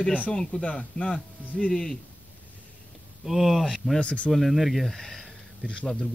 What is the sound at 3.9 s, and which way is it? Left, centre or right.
Speech, left.